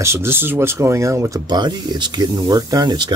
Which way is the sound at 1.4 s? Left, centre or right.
Right.